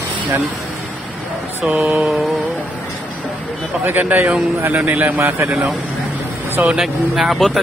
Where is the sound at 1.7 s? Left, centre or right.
Right.